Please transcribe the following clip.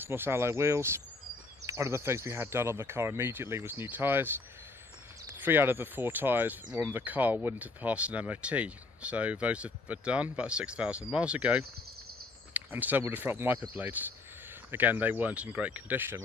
Xmos alloy wheels. One of the things we had done on the car immediately was new tyres. 3 out of the 4 tyres on the car wouldn't have passed an MOT, so those were done about 6,000 miles ago, and so were the front wiper blades. Again, they weren't in great condition.